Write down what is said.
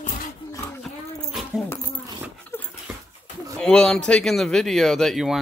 Well, I'm taking the video that you want.